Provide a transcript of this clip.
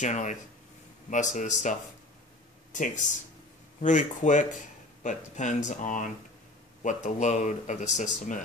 Generally, most of this stuff takes really quick, but depends on what the load of the system